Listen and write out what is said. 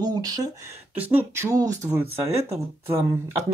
Лучше. То есть, ну, чувствуется это вот от.